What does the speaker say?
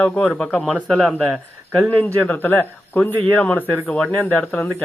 ஒரு பக்கம் மனசுல அந்த கல் நெஞ்சுன்றதுல கொஞ்சம் ஈர மனசு இருக்கு. உடனே அந்த இடத்துல இருந்து.